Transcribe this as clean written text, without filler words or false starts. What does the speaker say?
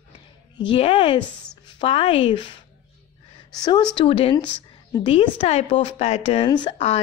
Yes, 5. So students, these type of patterns are